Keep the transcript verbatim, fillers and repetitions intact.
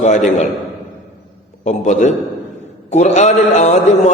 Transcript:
കാര്യങ്ങൾ. ഒമ്പത്, ഖുർആനിൽ ആദ്യമായി.